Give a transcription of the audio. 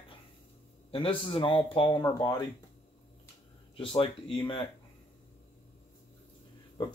And this is an all polymer body, just like the Emek. But